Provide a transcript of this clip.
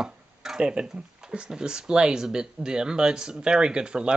David. The display's a bit dim, but it's very good for low.